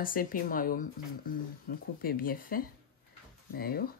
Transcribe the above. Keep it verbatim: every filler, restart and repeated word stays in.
Se piman yo m koupe byen fen. Men yo.